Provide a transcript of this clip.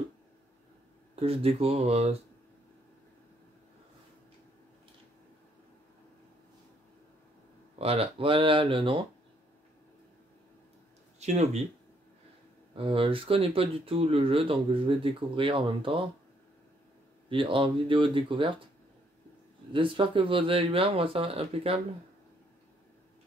Que je découvre. Voilà le nom. Shinobi. Je connais pas du tout le jeu, donc je vais découvrir en même temps. En vidéo découverte. J'espère que vous allez bien, moi ça va impeccable.